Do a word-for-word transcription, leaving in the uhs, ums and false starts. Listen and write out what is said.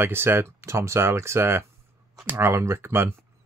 Like I said, Tom Selleck's there, Alan Rickman.